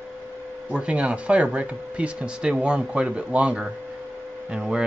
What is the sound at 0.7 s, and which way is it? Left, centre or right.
Speech, centre.